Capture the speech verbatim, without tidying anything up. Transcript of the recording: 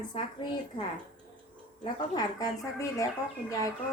ซักรีดค่ะ แล้วก็ผ่านการซักรีดแล้วก็คุณยายก็